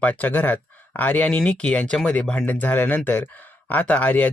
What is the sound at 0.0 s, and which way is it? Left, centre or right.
Speech, left.